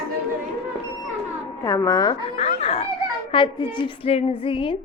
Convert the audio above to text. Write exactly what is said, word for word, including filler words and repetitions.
Tamam. Hadi cipslerinizi yiyin.